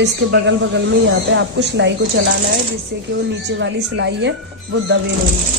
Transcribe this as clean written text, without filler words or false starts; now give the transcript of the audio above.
इसके बगल बगल में यहाँ पे आपको सिलाई को चलाना है, जिससे कि वो नीचे वाली सिलाई है वो दबे नहीं।